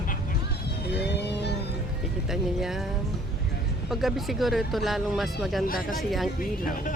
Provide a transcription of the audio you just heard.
Ayun, kikita niyo yan. Paggabi siguro ito lalong mas maganda kasi ang ilaw.